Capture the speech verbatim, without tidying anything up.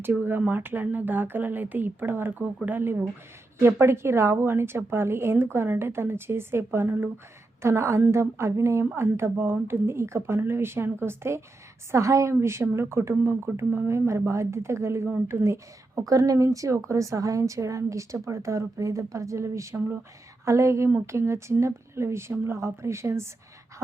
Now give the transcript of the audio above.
నెగిటివ్గా మాట్లాడిన దాఖలాలు అయితే ఇప్పటి వరకు కూడా లేవు, ఎప్పటికీ రావు అని చెప్పాలి. ఎందుకు అనంటే తను చేసే పనులు, తన అందం, అభినయం అంత బాగుంటుంది. ఇక పనుల విషయానికి వస్తే సహాయం విషయంలో కుటుంబం కుటుంబమే మరి బాధ్యత కలిగి ఉంటుంది. ఒకరిని మించి ఒకరు సహాయం చేయడానికి ఇష్టపడతారు పేద ప్రజల విషయంలో. అలాగే ముఖ్యంగా చిన్నపిల్లల విషయంలో ఆపరేషన్స్.